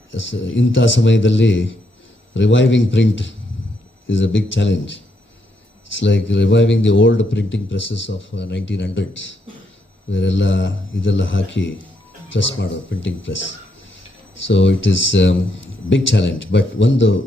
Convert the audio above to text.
ಇಂಥ ಸಮಯದಲ್ಲಿ reviving print is a big challenge. It's like reviving the old printing presses of 1900s, ಬೇರೆಲ್ಲ ಇದೆಲ್ಲ ಹಾಕಿ press ಮಾಡೋದು, printing press. So it is big challenge, but ಒಂದು.